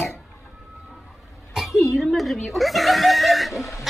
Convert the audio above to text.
இருமல் ரிவ்யூ.